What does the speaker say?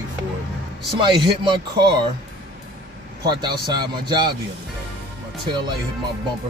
For it. Somebody hit my car parked outside my job the other day. My tail light hit my bumper.